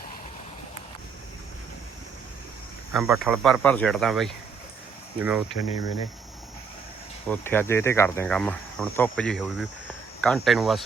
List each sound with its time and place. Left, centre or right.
2.9 s speech: centre
3.2 s cricket: centre
5.5 s speech: centre
7.3 s cricket: centre